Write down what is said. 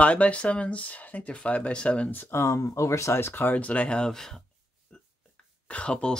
5x7s. I think they're 5x7s. Oversized cards that I have. Couple